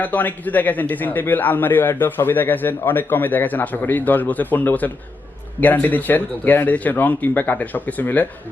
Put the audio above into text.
তো অনেক কিছু দেখাচ্ছেন, ড্রেসিং টেবিল, আলমারি, ওয়ারড্রোব সবই দেখাচ্ছেন, অনেক কমে দেখাচ্ছেন। আশা করি 10 বছর 15 বছর গ্যারান্টি দিচ্ছেন, রং কিংবা কাঠের সবকিছু মিলে।